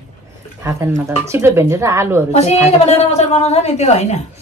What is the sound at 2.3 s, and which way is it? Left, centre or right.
Speech, centre.